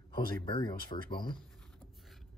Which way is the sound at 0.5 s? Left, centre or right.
Centre.